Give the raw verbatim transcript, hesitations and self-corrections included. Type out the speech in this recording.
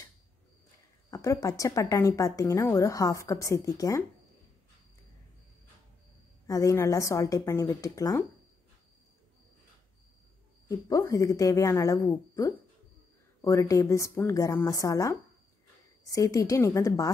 அப்புறம் பச்சை பட்டாணி பார்த்திங்கன்னா ஒரு ஹாஃப் கப் சேர்த்திக்கேன். அதையும் நல்லா சால்ட்டே பண்ணி விட்டுக்கலாம். இப்போது இதுக்கு தேவையான அளவு உப்பு, ஒரு டேபிள் ஸ்பூன் கரம் மசாலா சேர்த்திட்டு இன்றைக்கி வந்து பாஸ்.